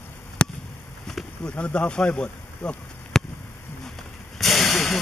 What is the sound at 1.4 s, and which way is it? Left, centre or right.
Speech, centre.